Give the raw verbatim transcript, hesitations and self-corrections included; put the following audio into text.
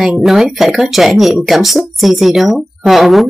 Nói phải có trải nghiệm cảm xúc gì gì đó. Họ muốn.